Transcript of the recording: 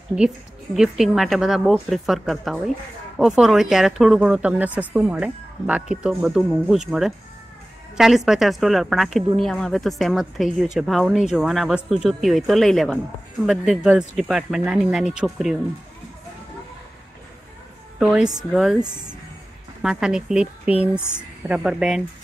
Gifting માટે બધા બહુ પ્રિફર કરતા હોય. ઓફર હોય ત્યારે થોડું ઘણું તમને સસ્તું મળે, બાકી તો બધું મોંઘું જ મળે. $40-50, પણ આખી દુનિયામાં હવે તો સેમ જ થઈ ગયું છે. ભાવ નહીં જોવાના, વસ્તુ જોતી હોય તો લઈ લેવાનું. બધે ગર્લ્સ ડિપાર્ટમેન્ટ, નાની નાની છોકરીઓનું ટોયસ, ગર્લ્સ માથાની clip, pins, rubber band.